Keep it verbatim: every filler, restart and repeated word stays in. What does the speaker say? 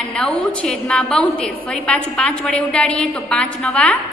નવ છેદમાં બોતેર. ફરી પાછું પાંચ વડે ઉડાડીએ તો પાંચ નવા.